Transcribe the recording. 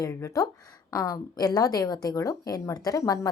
ಹೇಳ್ಬಿಟ್ಟು ಎಲ್ಲ ದೇವತೆಗಳು ಏನು ಮಾಡ್ತಾರೆ? ಮನ್ಮಥ.